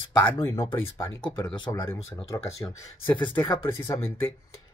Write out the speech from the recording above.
Hispano y no prehispánico, pero de eso hablaremos en otra ocasión, se festeja precisamente